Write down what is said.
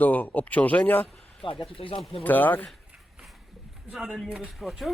Do obciążenia. Tak, ja tutaj zamknę, bo Tak. żaden nie wyskoczył.